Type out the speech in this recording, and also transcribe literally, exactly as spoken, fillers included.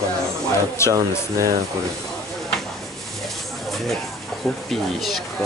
やっちゃうんですね、これ。で、コピーしか。